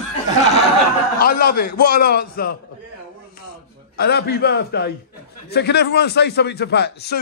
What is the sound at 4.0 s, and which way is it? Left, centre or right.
A man's voice, left.